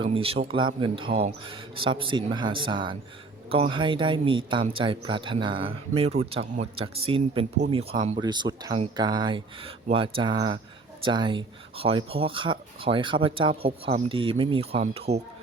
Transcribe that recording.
มีโชคลาภเงินทอง ทรัพย์สินมหาศาล ก็ให้ได้มีตามใจปรารถนา ไม่รู้จักหมดจักสิ้น เป็นผู้มีความบริสุทธิ์ทางกาย วาจา ใจ ขอให้ข้าพเจ้าพบความดีไม่มีความทุกข์